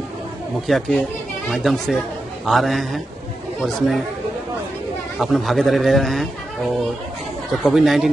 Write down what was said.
मुखिया के माध्यम से आ रहे हैं और इसमें अपना भागीदारी ले रहे हैं। और जो कोविड-19।